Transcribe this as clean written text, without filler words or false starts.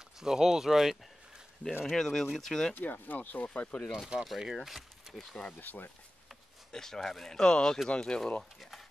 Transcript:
So the hole's right down here. They'll be able to get through that? Yeah, no, so if I put it on top right here, they still have the slit. They still have an entrance. Oh, okay, as long as they have a little. Yeah.